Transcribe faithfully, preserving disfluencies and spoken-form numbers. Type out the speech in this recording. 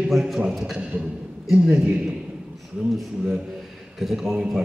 ባቸው አልተቀበሉም። እምነት የለም። ለምን እሱ ከተቃዋሚ።